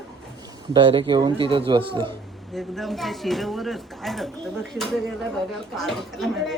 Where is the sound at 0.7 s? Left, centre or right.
Centre.